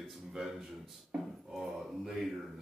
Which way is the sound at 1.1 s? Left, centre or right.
Centre.